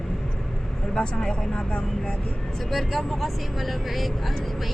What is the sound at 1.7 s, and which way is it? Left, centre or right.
Speech, left.